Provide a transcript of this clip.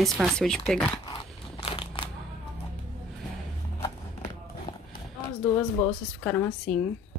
Mais fácil de pegar. Então, as duas bolsas ficaram assim.